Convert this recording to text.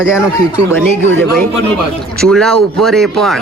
મજાનું ખીચું બની ગયું છે ભાઈ, ચૂલા ઉપર એ પણ.